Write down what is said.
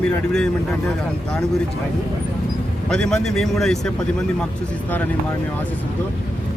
మీరు అడ్వర్టైజ్మెంట్ అంటే దాని గురించి కాదు, 10 మంది మేము కూడా ఇస్తే 10 మంది మాకు చూసి ఇస్తారని మేము ఆశీస్సులతో.